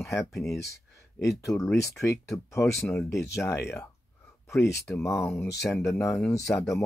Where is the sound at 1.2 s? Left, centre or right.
Left.